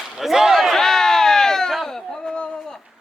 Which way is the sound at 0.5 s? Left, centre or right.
Centre.